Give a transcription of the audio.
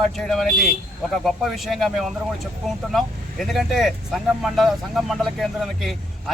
చేయడం అనేది ఒక గొప్ప విషయంగా మేమందరం కూడా చెప్పుకుంటున్నాం. ఎందుకంటే సంగం మండల కేంద్రానికి